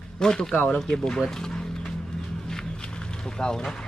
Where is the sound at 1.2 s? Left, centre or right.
Centre.